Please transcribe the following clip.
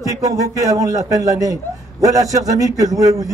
Été convoqué avant la fin de l'année. Voilà, chers amis, que je voulais vous dire.